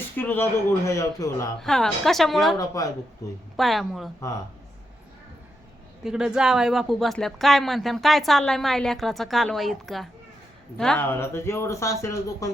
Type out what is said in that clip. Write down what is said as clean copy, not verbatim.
20 किलोचा दगड ह्याच्यावर ठेवला. हा, कशामुळं? एवढा पाय दुखतोय. पायामुळं. हा. तिकडं जावाई बापू बसल्यात, काय म्हणत्यान, काय चाललाय माय लेकराचा कालवा इतका? जावायला तर जेवढं सासऱ्याला दुकान.